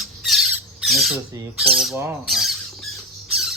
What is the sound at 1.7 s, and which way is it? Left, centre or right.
Speech, centre.